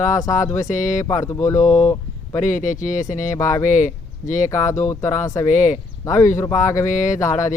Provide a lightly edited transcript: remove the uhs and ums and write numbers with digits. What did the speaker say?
साधवसे पार्थु बोलो. परी त्याची सिने भावे जे का दो उत्तरांसवे दावी कृपा घवे झाडा.